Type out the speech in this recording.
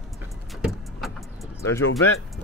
That's your vent.